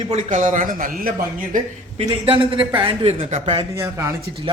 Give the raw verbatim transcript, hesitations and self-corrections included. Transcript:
അടിപൊളി കളറാണ്, നല്ല ഭംഗിയുണ്ട്. പിന്നെ ഇതാണ് ഇതിന്റെ പാന്റ് വരുന്നത് കേട്ടോ. പാന്റ് ഞാൻ കാണിച്ചിട്ടില്ല.